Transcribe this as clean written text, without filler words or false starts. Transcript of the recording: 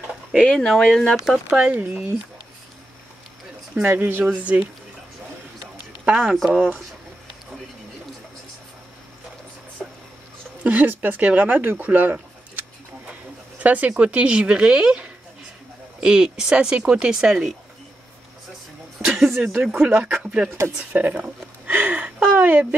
Et non, elle n'a pas pâli. Marie-Josée. Pas encore. C'est parce qu'il y a vraiment deux couleurs. Ça, c'est côté givré. Et ça, c'est côté salé. C'est deux couleurs complètement différentes. Oh, elle est belle.